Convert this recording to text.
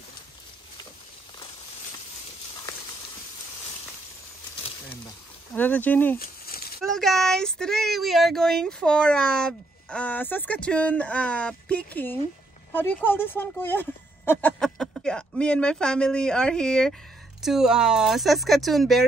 Ano, Jenny? Hello guys! Today we are going for Saskatoon picking. How do you call this one, Kuya? Yeah, me and my family are here to Saskatoon berry.